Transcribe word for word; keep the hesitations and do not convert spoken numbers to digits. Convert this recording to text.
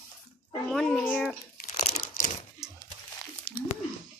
One there.